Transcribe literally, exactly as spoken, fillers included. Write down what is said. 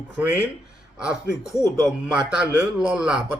เครนอาสึคู่ดอมาตาเลลอลาป